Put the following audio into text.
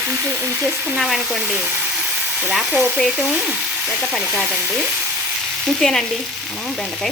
ఉంచేసుకున్నామనుకోండి, ఇలా పోపేయటం పెద్ద పని కాదండి. ఇంతేనండి, మనం బెండకాయ.